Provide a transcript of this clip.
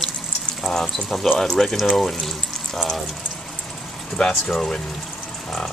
Sometimes I'll add oregano and Tabasco and